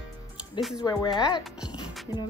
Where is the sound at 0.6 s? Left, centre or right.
Centre.